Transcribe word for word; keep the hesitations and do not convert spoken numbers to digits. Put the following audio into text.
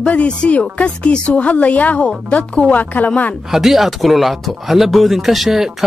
Badiisiyo kaskiisuu hadlayaaho, dadku waa kalamaan. Haddii aad kululaato, halla boodin ka shee.